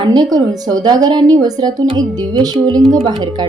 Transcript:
मान्य करून सौदागरांनी वस्त्रातून एक दिव्य शिवलिंग बाहेर काढले.